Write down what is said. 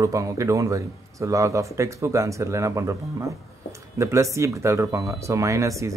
கொடுப்பாங்க. Okay, don't worry. So log of text book ஆன்சரில் என்ன பண்ணிருப்பாங்கன்னா இந்த ப்ளஸ் சி இப்படி தள்ளிருப்பாங்க. So minus C.